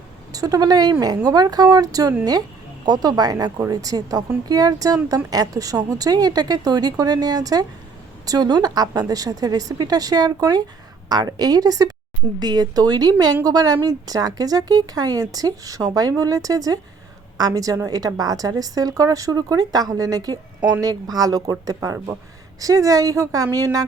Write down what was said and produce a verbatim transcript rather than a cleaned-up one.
ছোটোবেলায় এই ম্যাঙ্গোবার খাওয়ার জন্যে কত বায়না করেছি, তখন কি আর জানতাম এত সহজেই এটাকে তৈরি করে নেওয়া যায়। চলুন আপনাদের সাথে রেসিপিটা শেয়ার করি। আর এই রেসিপি দিয়ে তৈরি ম্যাঙ্গোবার আমি যাকে যাকেই খাইয়েছি সবাই বলেছে যে আমি যেন এটা বাজারে সেল করা শুরু করি, তাহলে নাকি অনেক ভালো করতে পারবো। সে যাই হোক, আমি না।